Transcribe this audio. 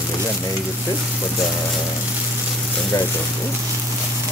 நெய் விட்டு கொஞ்சம் வெங்காயத்தை வந்து.